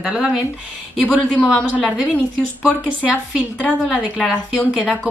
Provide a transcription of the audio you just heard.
También. Y por último vamos a hablar de Vinicius porque se ha filtrado la declaración que da.